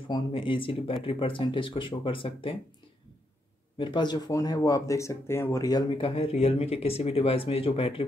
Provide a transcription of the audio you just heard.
Phone में easily battery percentage को show कर सकते हैं। मेरे पास जो फ़ोन है वो आप देख सकते हैं वो Realme का है। Realme के किसी भी डिवाइस में जो बैटरी